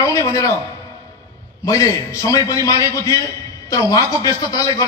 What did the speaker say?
आउने भनेर मैले समय पनि मागेको थिएँ, तर उहाँको व्यस्तताले गर्दा।